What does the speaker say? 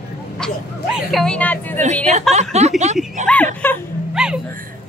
Can we not do the video?